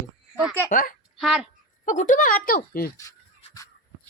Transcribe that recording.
Okay. હા. હાર, પણ ગુટુબા, વાત કહું. હમ.